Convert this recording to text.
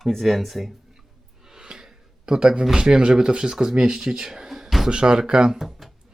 Nic więcej. Tu tak wymyśliłem, żeby to wszystko zmieścić. Suszarka.